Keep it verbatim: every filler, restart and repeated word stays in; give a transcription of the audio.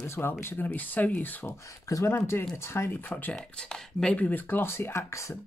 As well, which are gonna be so useful because when I'm doing a tiny project, maybe with glossy accents,